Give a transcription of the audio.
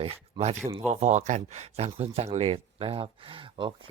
มาถึงพอๆกันต่างคนต่าง late นะครับ โอเค